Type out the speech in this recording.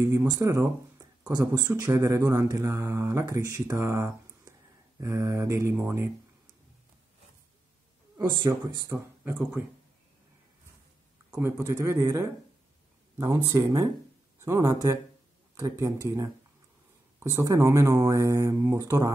Vi mostrerò cosa può succedere durante la crescita dei limoni, ossia questo, ecco qui. Come potete vedere, da un seme sono nate tre piantine. Questo fenomeno è molto raro.